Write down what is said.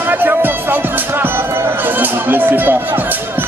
Ne vous blessez pas.